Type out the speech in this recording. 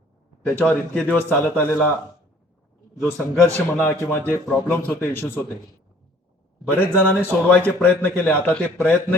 त्याच्यावर इतके दिवस चालत आलेला जो संघर्ष म्हणा किंवा जे प्रॉब्लेम्स होते, इश्यूज होते, बरेच जणांनी सोडवायचे प्रयत्न केले. आता ते प्रयत्न.